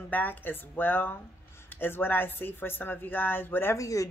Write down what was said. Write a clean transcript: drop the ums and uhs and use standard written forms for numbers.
Back as well is what I see for some of you guys. Whatever you're